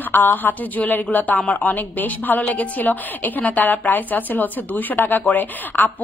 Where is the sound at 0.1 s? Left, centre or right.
Left.